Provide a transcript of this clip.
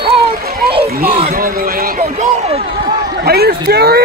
And he is all the way up. Are you serious?